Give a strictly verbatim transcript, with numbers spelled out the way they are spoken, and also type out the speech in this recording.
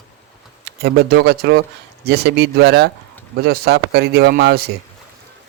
એ બધો કચરો જેસીબી દ્વારા બધો સાફ કરી દેવામાં આવશે.